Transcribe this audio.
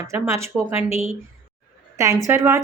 మాత్రం మర్చిపోకండి. Thanks for watching.